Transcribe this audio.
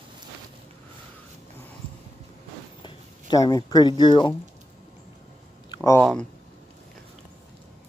Got me pretty girl.